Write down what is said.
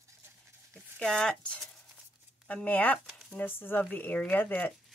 It's got a map, and this is of the area that